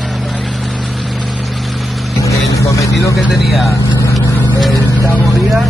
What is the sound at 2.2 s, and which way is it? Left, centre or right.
Vehicle, left.